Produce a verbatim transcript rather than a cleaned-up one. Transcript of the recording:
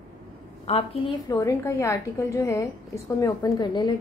आपके लिए फ्लोरेंट का ये आर्टिकल जो है इसको मैं ओपन करने लगी।